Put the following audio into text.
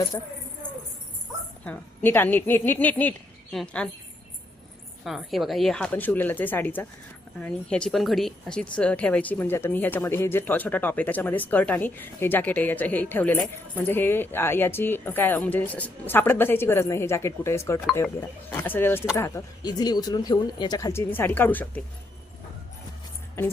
हां, नीट आण, नीट नीट नीट नीट नीट. आण. हां, हे बघा, हे हा पण शिवलेलाच आहे साडीचा आणि ह्याची पण घडी अशीच ठेवायची. म्हणजे आता मी ह्याच्यामध्ये हे जे छोटा टॉप आहे, त्याच्यामध्ये स्कर्ट आणि हे जॅकेट आहे, याच्या हे ठेवलेलं आहे. म्हणजे हे याची काय म्हणजे सापडत बसायची गरज नाही, हे जॅकेट कुठे आहे, स्कर्ट कुठे आहे वगैरे. असं व्यवस्थित राहतं. इझिली उचलून ठेवून याच्या खालची मी साडी काढू शकते. आणि.